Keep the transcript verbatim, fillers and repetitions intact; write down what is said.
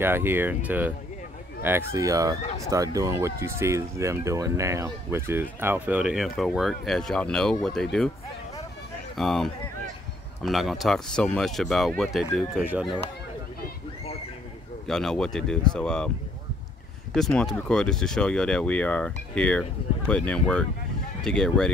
Out here to actually uh, start doing what you see them doing now, which is outfield and infield work. As y'all know what they do. Um, I'm not gonna talk so much about what they do because y'all know, y'all know what they do. So um, just want to record this to show y'all that we are here putting in work to get ready.